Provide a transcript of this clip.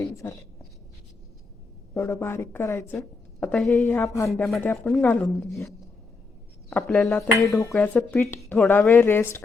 झाले, एवढं बारीक करायचं. आता हे ह्या भांड्यामध्ये आपण घालून घेऊया. आपल्याला आता हे ढोकळ्याचं पीठ थोडा वेळ रेस्ट.